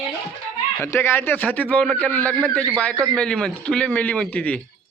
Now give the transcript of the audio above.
आणि ते काय ते सतीश भाऊन केलं लग्न, त्याची बायकोच मेली म्हणते, तुले मेली म्हणते ती.